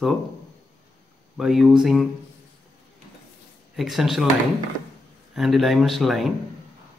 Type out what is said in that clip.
So by using extension line and dimension line,